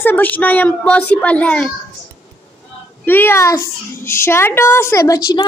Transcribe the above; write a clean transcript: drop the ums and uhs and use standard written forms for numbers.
से बचना इम्पॉसिबल है। शैडो से बचना।